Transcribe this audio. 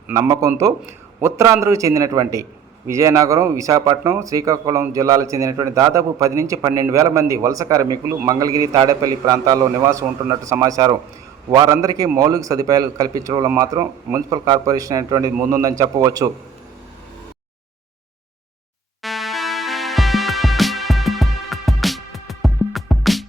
నమ్మకంతో ఉత్తరాంధ్రకు చెందినటువంటి విజయనగరం, విశాఖపట్నం, శ్రీకాకుళం జిల్లాలకు చెందినటువంటి దాదాపు 10 నుంచి 12 వేల మంది వలస కార్మికులు మంగళగిరి, తాడేపల్లి ప్రాంతాల్లో నివాసం ఉంటున్నట్టు సమాచారం. వారందరికీ మౌలిక సదుపాయాలు కల్పించడంలో మాత్రం మున్సిపల్ కార్పొరేషన్ అనేటువంటిది ముందుందని చెప్పవచ్చు.